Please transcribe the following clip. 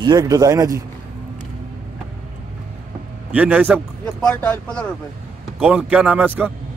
ये एक डिज़ाइन है जी। ये नहीं सब, ये पर टाइल 15 रुपए। कौन, क्या नाम है इसका?